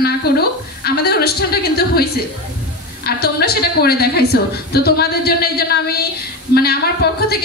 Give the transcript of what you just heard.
না করুক, আমাদের অনুষ্ঠানটা কিন্তু হয়েছে আর তোমরা সেটা করে দেখাইছো। তো তোমাদের জন্য এই জন্য আমি মানে আমার পক্ষ থেকে।